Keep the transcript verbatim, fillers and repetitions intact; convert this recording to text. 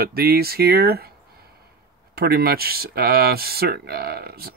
But these here, pretty much uh, certain, uh,